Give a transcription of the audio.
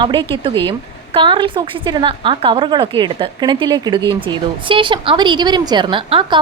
അവിടേക്ക് എത്തുകയും കാറിൽ സൂക്ഷിച്ചിരുന്ന ആ കവറുകളൊക്കെ എടുത്ത് കിണറ്റിലേക്കിടുകയും ചെയ്തു. ശേഷം അവരിരുവരും ചേർന്ന് ആ